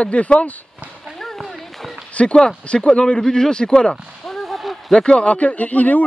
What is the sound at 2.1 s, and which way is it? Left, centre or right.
Speech, left.